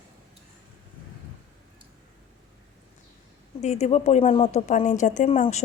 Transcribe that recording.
দিয়ে দিব পরিমাণ মতো পানি যাতে মাংস।